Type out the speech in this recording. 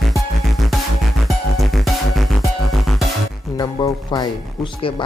Number 5। उसके बाद।